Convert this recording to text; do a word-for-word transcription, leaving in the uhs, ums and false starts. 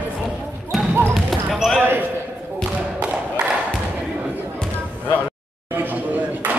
Jawohl!